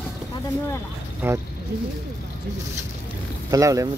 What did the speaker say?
ဒါတစ်မျိုးရလား။ ဟာဘယ်လောက်လဲမ